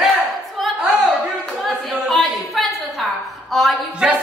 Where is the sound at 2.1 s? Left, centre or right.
Centre.